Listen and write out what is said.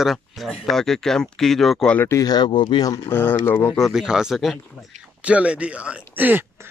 ताकि कैंप की जो क्वालिटी है वो भी हम लोगों को दिखा सकें। चलें जी आए।